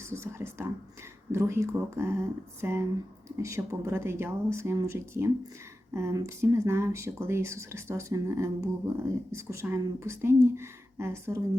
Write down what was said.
Ісуса Христа. Другий крок це щоб побороти дьявола в своєму житті. Всі ми знаємо, що коли Ісус Христос, Він був іскушаємий в пустині 40 днів.